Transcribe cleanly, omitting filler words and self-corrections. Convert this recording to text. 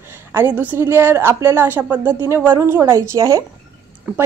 आणि दुसरी लेअर आपल्याला अशा पद्धतीने वरून जोडायची आहे.